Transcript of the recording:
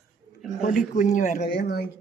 പൊടി കുഞ്ഞു വരതേ നോക്കി.